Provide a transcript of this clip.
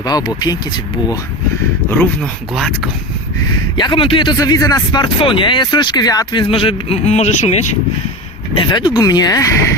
Było pięknie, czy było równo, gładko. Ja komentuję to, co widzę na smartfonie. Jest troszkę wiatr, więc może szumieć. Według mnie.